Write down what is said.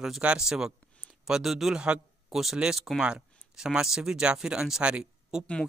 रोजगार सेवक वदुदुल हक, कौशलेश कुमार, समाजसेवी जाफिर अंसारी, उप।